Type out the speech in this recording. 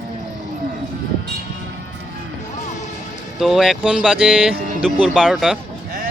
তো এখন বাজে দুপুর 12টা।